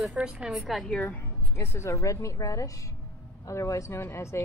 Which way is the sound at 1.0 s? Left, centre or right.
Left.